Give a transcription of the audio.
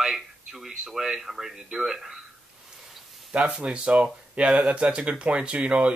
Fight 2 weeks away. I'm ready to do it. Definitely. So yeah, that's a good point too. You know,